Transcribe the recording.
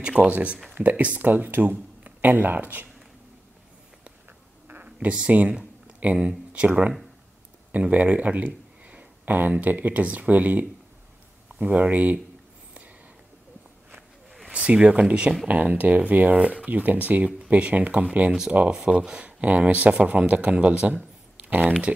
Which causes the skull to enlarge. It is seen in children in very early, and it is really very severe condition, and where you can see patient complaints of may suffer from the convulsion, and